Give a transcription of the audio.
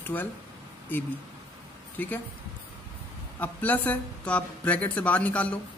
12 AB, ठीक है। अब प्लस है तो आप ब्रैकेट से बाहर निकाल लो।